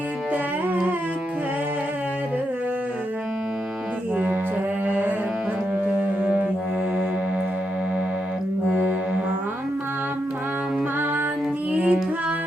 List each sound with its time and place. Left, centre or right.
4.9 s music: right
8.7 s music: right
11.7 s music: right